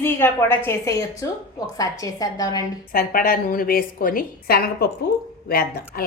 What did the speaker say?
ఈజీగా కూడా చేసేయచ్చు. ఒకసారి చేసేద్దామండి. సరిపడా నూనె వేసుకొని శనగపప్పు వేద్దాం.